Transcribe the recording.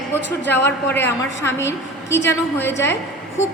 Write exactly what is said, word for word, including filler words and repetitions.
এক বছর যাওয়ার পরে আমার স্বামীর কি যেন হয়ে যায়, খুব।